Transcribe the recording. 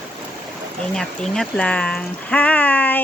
Ingat-ingat lang. Hi!